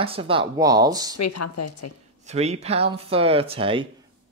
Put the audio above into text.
Price of that was £3.30. £3.30.